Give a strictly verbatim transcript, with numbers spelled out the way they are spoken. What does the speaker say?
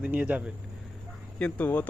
নিয়ে যাবে, কিন্তু ও তো।